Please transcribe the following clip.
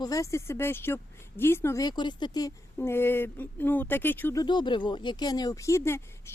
Повести себе, щоб дійсно використати ну, таке чудо добриво, яке необхідне.